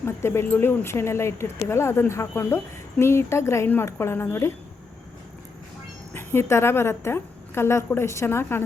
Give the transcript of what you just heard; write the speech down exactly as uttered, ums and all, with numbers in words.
ಮತ್ತು ಬೆಳ್ಳುಳ್ಳಿ, ಹುಣಸೆಹಣ್ಣೆಲ್ಲ ಇಟ್ಟಿರ್ತೀವಲ್ಲ, ಅದನ್ನು ಹಾಕ್ಕೊಂಡು ನೀಟಾಗಿ ಗ್ರೈಂಡ್ ಮಾಡ್ಕೊಳ್ಳೋಣ. ನೋಡಿ, ಈ ಥರ ಬರುತ್ತೆ. ಕಲರ್ ಕೂಡ ಎಷ್ಟು ಚೆನ್ನಾಗಿ ಕಾಣಿಸುತ್ತೆ.